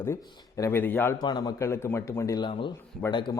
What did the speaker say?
எனவே இது யாழ்ப்பாண மக்களுக்கு மட்டுமன்றில்லாமல் வடக்கு